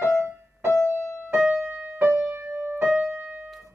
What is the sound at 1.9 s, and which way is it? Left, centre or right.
Music, right.